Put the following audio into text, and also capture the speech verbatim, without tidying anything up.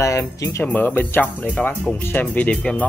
Đây em Chiến sẽ mở bên trong để các bác cùng xem vi điệp của em nó.